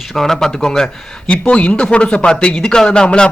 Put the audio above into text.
வச்சிருக்காங்கன்னா பாத்துக்கோங்க. இப்போ இந்த போட்டோஸை பார்த்து இதுக்காக தான் அமலா.